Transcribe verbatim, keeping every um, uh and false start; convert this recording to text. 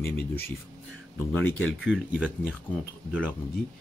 Mes deux chiffres. Donc dans les calculs, il va tenir compte de l'arrondi.